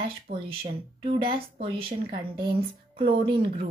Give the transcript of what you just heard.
Position. 2 dash position contains chlorine group.